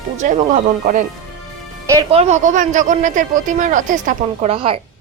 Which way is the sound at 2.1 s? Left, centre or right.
Right.